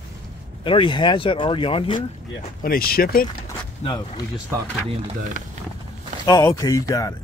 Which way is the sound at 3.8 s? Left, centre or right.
Left.